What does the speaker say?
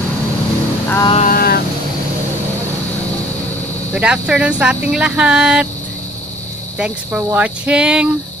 Good afternoon sa ating lahat. Thanks for watching.